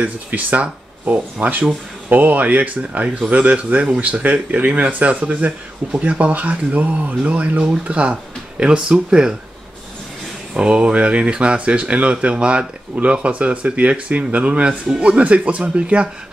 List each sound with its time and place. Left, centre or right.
0.0 s speech: right; by 9.3 s centre
10.5 s speech: centre